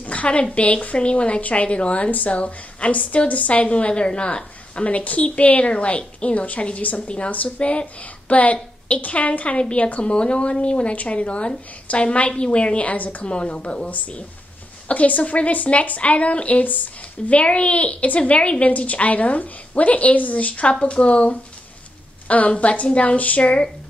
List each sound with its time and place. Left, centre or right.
0.0 s a woman's voice: left
13.2 s speech: left
13.8 s a woman's voice: left
22.5 s a woman's voice: left